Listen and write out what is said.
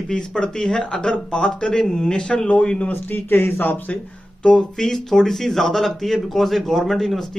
Fees पड़ती है। अगर बात करें national law university के हिसाब से तो फीस थोड़ी सी ज्यादा लगती है, because ये गवर्नमेंट यूनिवर्सिटी।